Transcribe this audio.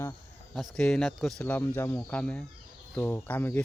আজকে নাত করছিলাম যামু কামে, তো কামে।